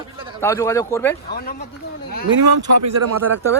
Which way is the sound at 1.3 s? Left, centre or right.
Left.